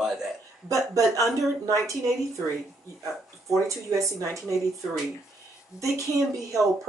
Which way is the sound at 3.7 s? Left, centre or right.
Right.